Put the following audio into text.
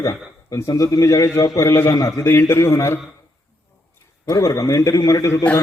का? पण समजा तुम्ही ज्यावेळेस जॉब करायला जाणार, तिथे इंटरव्ह्यू होणार, बरोबर का? मग इंटरव्ह्यू मराठीत होतो का?